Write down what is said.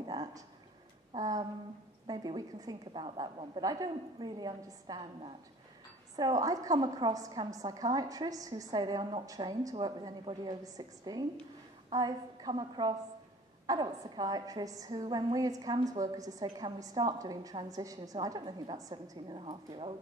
That. Maybe we can think about that one, but I don't really understand that. So I've come across CAMHS psychiatrists who say they are not trained to work with anybody over 16. I've come across adult psychiatrists who, when we as CAMHS workers have said, can we start doing transitions? So I don't know anything about 17-and-a-half-year-olds.